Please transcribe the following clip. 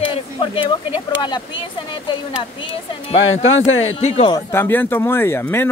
Porque vos querías probar la Pilsener, te di una Pilsener. Vale, entonces, Tico, también tomó ella. Menos.